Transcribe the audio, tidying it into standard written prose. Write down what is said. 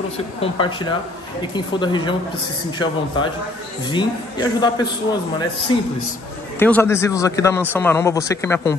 Pra você compartilhar e quem for da região se sentir à vontade, vir e ajudar pessoas, mano. É simples. Tem os adesivos aqui da Mansão Maromba, você que me acompanha.